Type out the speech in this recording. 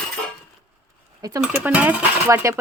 चमचे पण आहेत, वाट्या पण.